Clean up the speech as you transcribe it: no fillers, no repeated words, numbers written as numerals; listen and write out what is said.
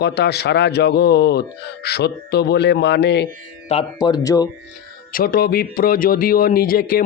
কথা সারা জগৎ সত্য বলে মানে। তাৎপর্য, ছোট বিপ্র যদিও নিজেকে।